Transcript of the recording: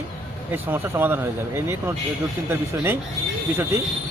এই সমস্যার সমাধান হয়ে যাবে। এই নিয়ে কোনো দুশ্চিন্তার বিষয় নেই। বিষয়টি।